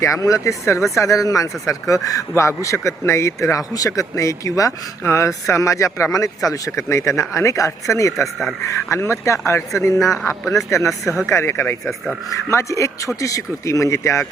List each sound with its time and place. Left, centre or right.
0.0 s speech: left